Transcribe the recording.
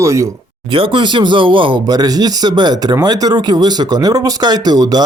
Дякую всім за увагу, бережіть себе, тримайте руки високо, не пропускайте удар.